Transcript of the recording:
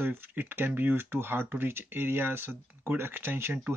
So if it can be used to hard to reach areas, so good extension to